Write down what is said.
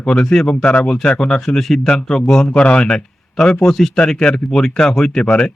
করেছি এবং তারা বলছে এখন আসলে সিদ্ধান্ত গ্রহণ করা হয় নাই, তবে 25 তারিখে আর কি পরীক্ষা হইতে পারে।